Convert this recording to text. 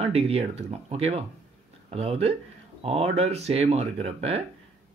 டிகிரியாக எடுத்துக்கணும். ஓகேவா? அதாவது ஆர்டர் சேமாக இருக்கிறப்ப.